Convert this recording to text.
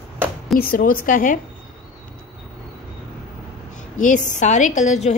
Miss रोज का है। ये सारे कलर जो है।